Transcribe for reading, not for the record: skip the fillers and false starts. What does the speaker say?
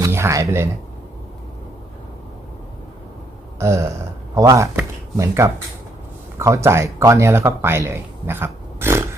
หายไปเลยนะ เออ เพราะว่าเหมือนกับ เขาจ่ายก้อนนี้แล้วก็ไปเลยนะครับ